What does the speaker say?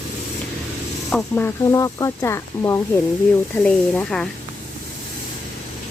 ออกมาข้างนอกก็จะมองเห็นวิวทะเลนะคะ